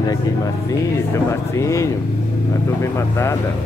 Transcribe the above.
Aqui, Marcinho, seu Marcinho, matou bem matada.